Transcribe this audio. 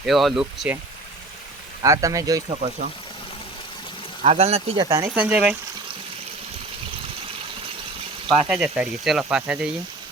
એવો લુક છે. આ તમે જોઈ શકો છો. આગળ નથી જતા નહીં સંજયભાઈ? પાછા જતા રહીએ. ચલો પાછા જઈએ.